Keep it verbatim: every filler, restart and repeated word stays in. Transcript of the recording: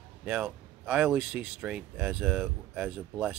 Now, I always see strength as a as a blessing.